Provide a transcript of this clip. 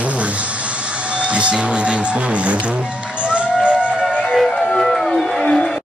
It's the only thing for me, I think.